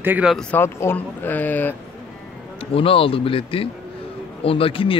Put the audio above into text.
Tekrar saat 10'a aldık bileti. Ondaki niye?